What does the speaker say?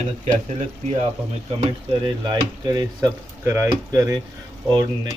मेहनत कैसे लगती है आप हमें कमेंट करें, लाइक करें, सब्सक्राइब करें और नहीं।